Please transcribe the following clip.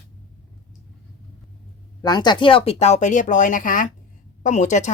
หลังจากที่เราปิดเตาไปเรียบร้อยนะคะ ป้าหมูจะใช้